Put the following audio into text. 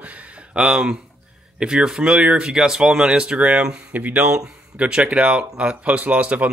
If you're familiar, if you guys follow me on Instagram, if you don't, go check it out. I post a lot of stuff on